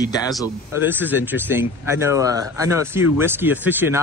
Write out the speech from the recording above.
Dazzled. Oh, this is interesting. I know a few whiskey aficionados.